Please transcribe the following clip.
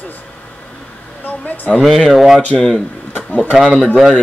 I'm in here watching Conor McGregor.